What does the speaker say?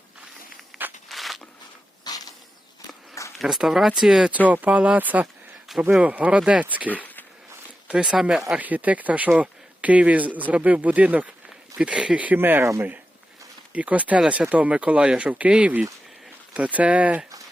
Реставрацію цього палаца робив Городецький. Той самий архітектор, що в Києві зробив будинок під химерами. І костела Святого Миколая, що в Києві, то це.